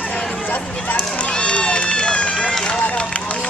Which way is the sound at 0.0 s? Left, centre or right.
Centre.